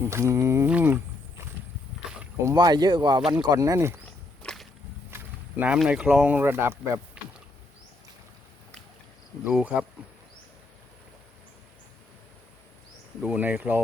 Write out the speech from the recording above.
อื้อหือ ผมว่าเยอะกว่าวันก่อนนะนี่ น้ำในคลองระดับแบบ ดูครับ ดูในคลอง